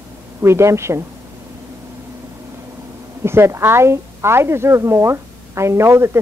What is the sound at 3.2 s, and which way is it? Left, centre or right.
A woman's voice, right.